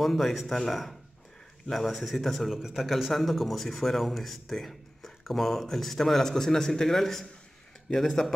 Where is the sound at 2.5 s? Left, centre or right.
Centre.